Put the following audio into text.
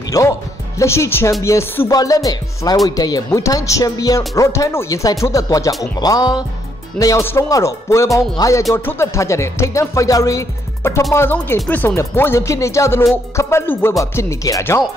ပြီးတော့လက်ရှိချန်ပီယံစူပါလက်နဲ့ Flyweight တန်းရဲ့မွေထိုင်းချန်ပီယံရော်ထန်တို့ရင်ဆိုင်ထိုးသတ်သွားကြအောင်ပါပါ။နှစ်ယောက်စလုံးကတော့ပွဲပေါင်း900ကျော်ထိုးသတ်ထားကြတဲ့ထိပ်တန်းဖိုက်တာတွေပထမဆုံးကြိမ်တွေ့ဆုံတဲ့ပွဲစဉ်ဖြစ်နေကြသလိုခပတ်လူပွဲပါဖြစ်နေကြတာကြောင့်။